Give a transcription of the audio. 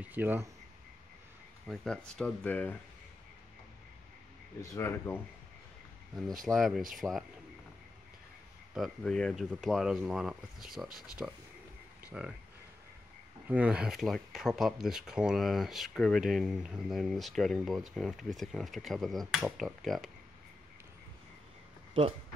Particular, like that stud there is vertical and the slab is flat, but the edge of the ply doesn't line up with the stud. So I'm going to have to like prop up this corner, screw it in, and then the skirting board's going to have to be thick enough to cover the propped up gap. But